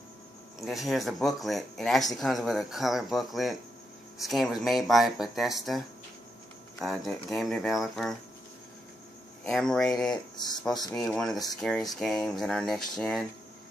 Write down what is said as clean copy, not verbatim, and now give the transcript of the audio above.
Here's the booklet. It actually comes with a color booklet. This game was made by Bethesda, the game developer. M-rated. It's supposed to be one of the scariest games in our next gen.